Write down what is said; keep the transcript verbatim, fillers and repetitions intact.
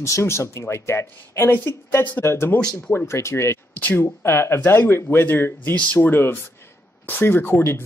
Consume something like that. And I think that's the, the most important criteria to uh, evaluate whether these sort of pre-recorded.